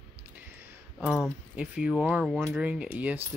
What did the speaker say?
If you are wondering, yes,